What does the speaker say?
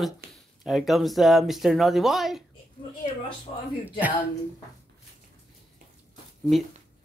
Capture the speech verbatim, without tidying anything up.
Here comes uh, Mister Naughty Boy. Eros, what have you done? Me,